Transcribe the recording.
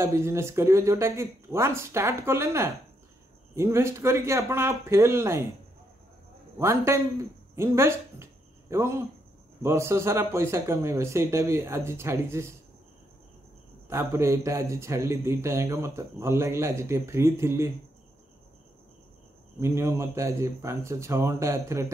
Business କରିବେ, ଯେଉଁଟାକି once start କଲେ ନା, ଇନଭେଷ୍ଟ କରିକି ଆପଣ ଆଉ ଫେଲ୍ ନାହିଁ। One time invest ଏବଂ ବର୍ଷ ସାରା ପଇସା କମେଇବେ। ସେଇଟା ବି ଆଜି ଛାଡ଼ିଛି, ତାପରେ ଏଇଟା ଆଜି ଛାଡ଼ିଲି। ଦୁଇଟା ଯାକ ମୋତେ ଭଲ ଲାଗିଲା। ଆଜି ଟିକେ ଫ୍ରି ଥିଲି, ମିନିମମ୍ ମୋତେ ଆଜି 5-6 ଘଣ୍ଟା ଏଥିରେ।